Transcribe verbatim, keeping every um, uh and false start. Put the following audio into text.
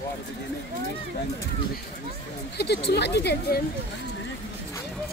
Hadi tüm hadi dedim.